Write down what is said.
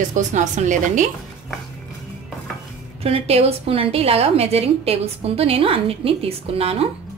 చేసుకోవాల్సిన అవసరం లేదండి. చూడండి, టేబుల్ స్పూన్ అంటే ఇలాగా మెజరింగ్ టేబుల్ స్పూన్తో నేను అన్నిటినీ తీసుకున్నాను.